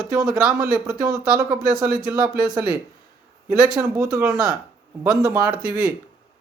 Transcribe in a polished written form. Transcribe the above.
ಪ್ರತಿಯೊಂದು ಗ್ರಾಮಲ್ಲಿ, ಪ್ರತಿಯೊಂದು ತಾಲೂಕು ಪ್ಲೇಸಲ್ಲಿ, ಜಿಲ್ಲಾ ಪ್ಲೇಸಲ್ಲಿ ಇಲೆಕ್ಷನ್ ಬೂತ್ಗಳನ್ನ ಬಂದ್ ಮಾಡ್ತೀವಿ.